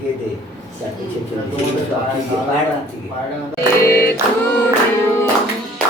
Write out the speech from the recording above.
দে 4:46 পায়রাডাঙ্গা থেকে।